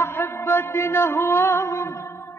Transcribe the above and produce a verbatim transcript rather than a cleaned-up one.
أحبتي نهواهم.